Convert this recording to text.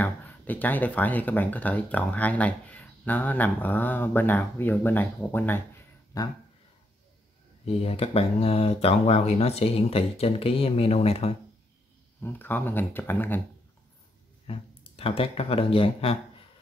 Tay trái tay phải thì các bạn có thể chọn hai cái này, nó nằm ở bên nào, ví dụ bên này hoặc bên này đó. Thì các bạn chọn vào thì nó sẽ hiển thị trên cái menu này thôi. Khó màn hình, chụp ảnh màn hình. Thao tác rất là đơn giản ha.